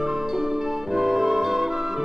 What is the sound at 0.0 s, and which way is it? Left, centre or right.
Music, centre.